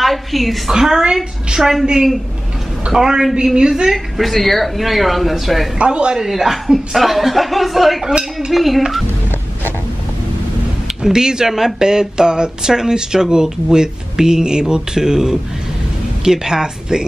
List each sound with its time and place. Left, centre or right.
0.0 s a woman's voice: centre
0.7 s a woman's voice: centre
2.9 s a woman's voice: centre
3.5 s speech: right
3.9 s speech: centre
5.8 s speech: right
6.1 s speech: centre
8.1 s speech: right
8.5 s speech: centre
11.1 s speech: right
11.9 s speech: right